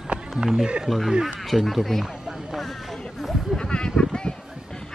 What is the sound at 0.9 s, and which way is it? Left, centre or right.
Speech, centre.